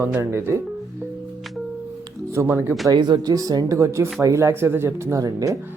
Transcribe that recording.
ఉందండి ఇది. సో మనకి ప్రైస్ వచ్చి సెంట్కి వచ్చి 5 lakhs అయితే చెప్తున్నారండి.